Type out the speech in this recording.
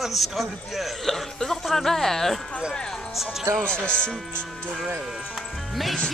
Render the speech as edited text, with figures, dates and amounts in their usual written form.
Dans la soupe de rare.